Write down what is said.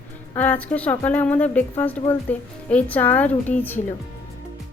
আর আজকে সকালে আমাদের ব্রেকফাস্ট বলতে এই চা আর রুটিই ছিল।